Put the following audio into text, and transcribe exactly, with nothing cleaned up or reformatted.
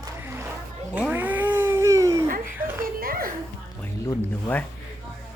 โอ้ย วัยรุ่นอยู่เว้ย